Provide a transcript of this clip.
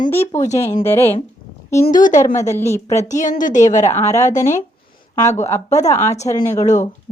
ನಂದಿ ಪೂಜೆ ಎಂದರೆ ಹಿಂದೂ ಧರ್ಮದಲ್ಲಿ ಪ್ರತಿಯೊಂದು ದೇವರ ಆರಾಧನೆ ಹಾಗೂ ಹಬ್ಬದ ಆಚರಣೆಗಳು.